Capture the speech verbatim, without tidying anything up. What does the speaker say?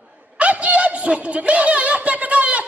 Aci yam soktu. Min yo yette ka.